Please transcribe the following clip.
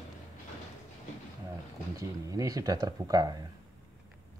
Nah, kunci ini sudah terbuka ya.